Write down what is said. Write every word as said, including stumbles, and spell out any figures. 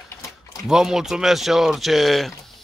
Vă mulțumesc celor ce